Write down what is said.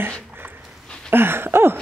Oh.